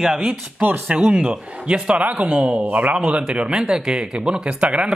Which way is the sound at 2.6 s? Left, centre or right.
Right.